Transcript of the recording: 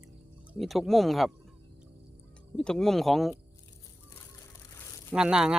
มีทุกมุมครับ มีทุกมุมของ งานหน้างาน